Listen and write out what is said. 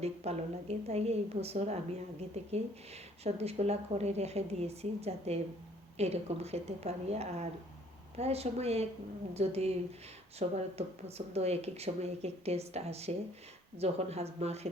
অনেক ভালো লাগে। তাই এই বছর আমি আগে থেকেই সন্দেশগুলা করে রেখে দিয়েছি যাতে এরকম খেতে পারি। আর প্রায় সময় এক যদি সবার তো পছন্দ এক এক সময় এক এক টেস্ট আসে, যখন হাজমা।